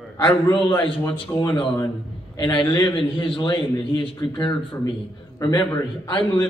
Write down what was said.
I realize what's going on, and I live in His lane that He has prepared for me. Remember, I'm living.